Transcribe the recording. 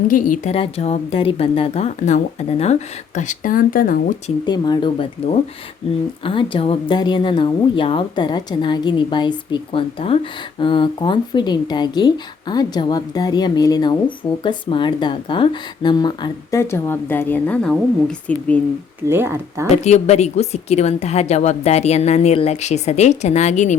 ನಮಗೆ ಈ ಥರ ಜವಾಬ್ದಾರಿ ಬಂದಾಗ ನಾವು ಅದನ್ನು ಕಷ್ಟ ಅಂತ ನಾವು ಚಿಂತೆ ಮಾಡೋ ಬದಲು ಆ ಜವಾಬ್ದಾರಿಯನ್ನು ನಾವು ಯಾವ ಥರ ಚೆನ್ನಾಗಿ ನಿಭಾಯಿಸಬೇಕು ಅಂತ ಕಾನ್ಫಿಡೆಂಟಾಗಿ ಆ ಜವಾಬ್ದಾರಿಯ ಮೇಲೆ ನಾವು ಫೋಕಸ್ ಮಾಡಿದಾಗ ನಮ್ಮ ಅರ್ಧ ಜವಾಬ್ದಾರಿಯನ್ನು ನಾವು ಮುಗಿಸಿದ್ವಿ ಅಂತಲೇ ಅರ್ಥ. ಪ್ರತಿಯೊಬ್ಬರಿಗೂ ಸಿಕ್ಕಿರುವಂತಹ ಜವಾಬ್ದಾರಿಯನ್ನು ನಿರ್ಲಕ್ಷಿಸದೆ ಚೆನ್ನಾಗಿ.